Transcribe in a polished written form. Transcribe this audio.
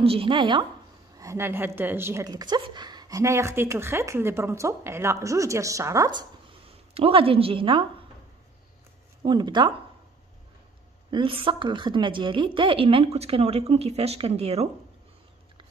نجي هنايا هنا لهاد جهة الكتف، هنايا خديت الخيط اللي برمته على جوج ديال الشعرات، وغادي نجي هنا ونبدا نلصق الخدمة ديالي. دائما كنت كنوريكم كيفاش كنديروا.